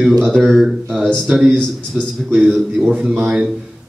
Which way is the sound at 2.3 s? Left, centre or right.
Centre.